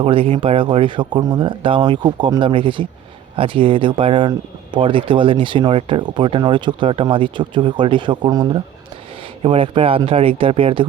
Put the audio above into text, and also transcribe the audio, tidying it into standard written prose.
করে দেখে নিন পায়রা কোয়ালিটি শখ করুন বন্ধুরা। দাম আমি খুব কম দাম রেখেছি আজকে। দেখুন পায়রার পর দেখতে পারলে নিশ্চয়ই নরেরটার উপরেরটা নরের চোখ, তলারটা মাদির চোখ, চোখের কোয়ালিটি শখ করুন বন্ধুরা। এবার এক পেয়ার আন্ধ্রা রেগদার পেয়ার দেখুন।